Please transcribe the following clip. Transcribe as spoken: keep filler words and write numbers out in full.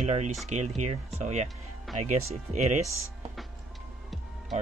Similarly scaled here. So yeah, I guess it, it is.